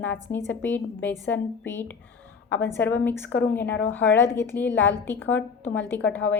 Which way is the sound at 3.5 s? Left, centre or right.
Centre.